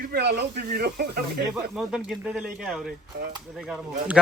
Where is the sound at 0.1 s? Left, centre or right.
Right.